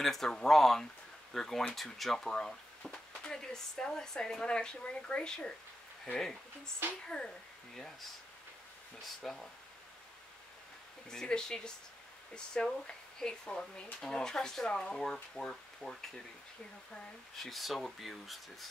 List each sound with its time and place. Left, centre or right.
0.0 s speech: centre
6.8 s speech: right
9.0 s speech: centre
11.1 s speech: centre
17.4 s speech: centre